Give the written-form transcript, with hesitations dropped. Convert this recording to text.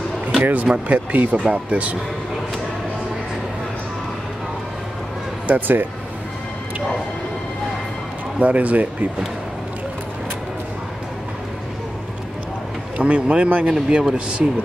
Here's my pet peeve about this one. That's it. That is it, people. I mean, what am I going to be able to see with